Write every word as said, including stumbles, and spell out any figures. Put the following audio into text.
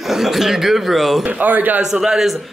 You good, bro? All right, guys, so that is